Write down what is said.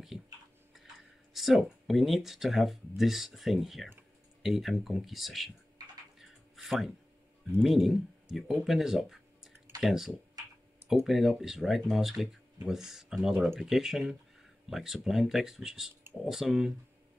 So we need to have this thing here, AMConky session. Fine, meaning you open this up, cancel, open it up is right mouse click with another application like Sublime Text, which is awesome.